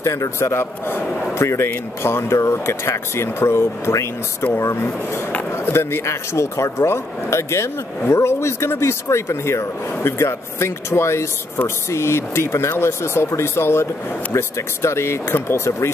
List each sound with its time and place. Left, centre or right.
0.0 s speech: left